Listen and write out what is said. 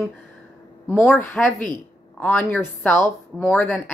More heavy on yourself more than